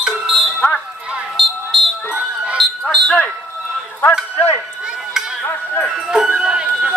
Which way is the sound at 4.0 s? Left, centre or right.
Left.